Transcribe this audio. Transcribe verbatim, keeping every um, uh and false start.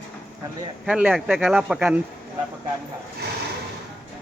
คันแรก คันแรกแต่ก็รับประกัน รับประกันครับ